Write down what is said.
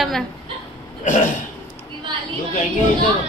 मैं। लोग कहेंगे ये तो।